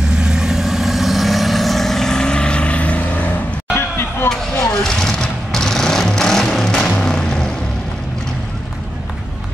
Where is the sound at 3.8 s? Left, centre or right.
Left.